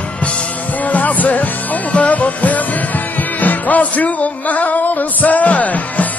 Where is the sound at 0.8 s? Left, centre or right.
Left.